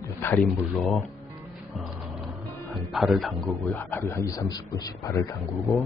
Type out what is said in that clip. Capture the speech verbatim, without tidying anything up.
달인 물로 어, 한 발을 담그고 하루에 한 이삼십 분씩 발을 담그고.